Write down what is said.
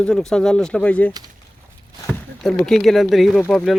नुकसान झालं नसलं पाहिजे. तर बुकिंग केल्यानंतर ही रोपं आपल्याला.